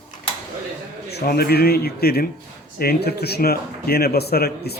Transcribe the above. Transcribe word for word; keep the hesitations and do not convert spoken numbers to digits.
Şu anda birini yükledim. Enter tuşuna yine basarak.